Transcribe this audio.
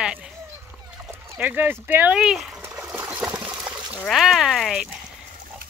There goes Billy. All right.